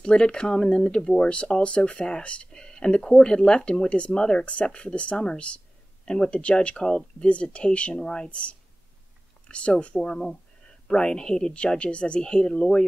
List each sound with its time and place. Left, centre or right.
0.0 s speech: centre